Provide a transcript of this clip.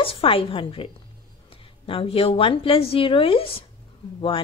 500. Now here 1 plus 0 is 1.